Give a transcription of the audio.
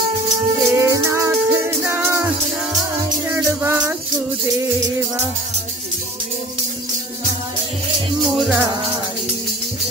Hey Nath Narayan Vasudeva Murari.